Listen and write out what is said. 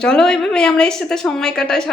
চলো এইভাবেই আমরা এর সাথে সময় কাটাই।